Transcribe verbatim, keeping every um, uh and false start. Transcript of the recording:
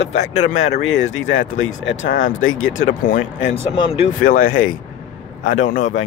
The fact of the matter is, these athletes, at times, they get to the point, and some of them do feel like, hey, I don't know if I